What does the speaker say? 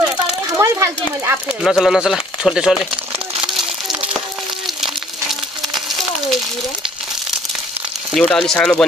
मैले फाल्छु, मैले आफै। नचला नचला, छोड्दे छोड्दे। एउटा अलि सानो।